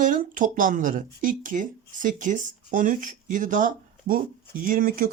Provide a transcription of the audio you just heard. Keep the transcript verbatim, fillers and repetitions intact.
Bunların toplamları iki, sekiz, on üç, yedi daha bu yirmi kök.